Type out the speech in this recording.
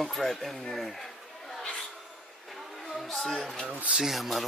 Junkrat anywhere. I don't see him. I don't see him. I don't.